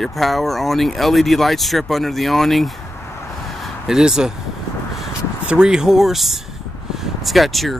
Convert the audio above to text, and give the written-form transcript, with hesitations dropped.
Your power awning, LED light strip under the awning. It is a 3-horse. It's got your